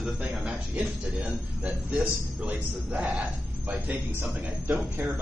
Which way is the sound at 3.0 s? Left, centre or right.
Centre.